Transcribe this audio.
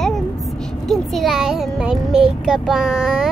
You can see that I have my makeup on.